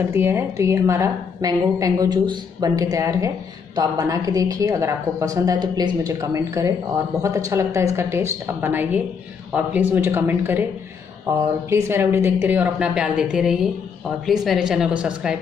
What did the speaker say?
कर दिया है। तो ये हमारा mango tango juice बन के तैयार है। तो आप बना के देखिए, अगर आपको पसंद आए तो प्लीज़ मुझे कमेंट करें और बहुत अच्छा लगता है इसका टेस्ट, आप बनाइए और प्लीज़ मुझे कमेंट करें और प्लीज़ मेरा वीडियो देखते रहिए और अपना प्यार देते रहिए और प्लीज़ मेरे चैनल को सब्सक्राइब।